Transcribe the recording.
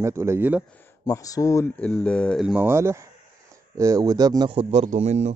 قليلة. محصول الموالح، وده بناخد برضو منه.